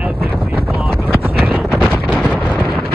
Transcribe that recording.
Epically vlog on the channel.